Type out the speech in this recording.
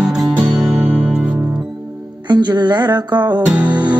And you let her go.